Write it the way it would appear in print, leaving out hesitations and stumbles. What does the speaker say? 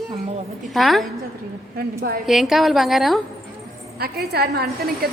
ఆ? ఏం కావాలి బంగారం? అక్క, ఈసారి మా అనుకుని.